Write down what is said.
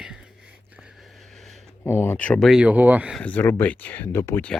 От, щоби його зробити до пуття.